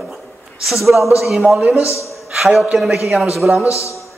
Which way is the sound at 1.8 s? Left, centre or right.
Left.